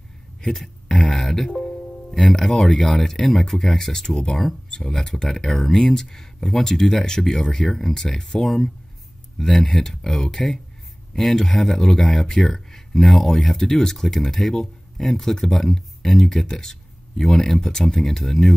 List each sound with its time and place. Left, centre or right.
1.1 s speech: centre